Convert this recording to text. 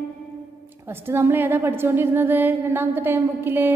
First നമ്മൾ ഏതാ പഠിച്ചുകൊണ്ടിരുന്നത് രണ്ടാമത്തെ ടേം ബുക്കിൽ?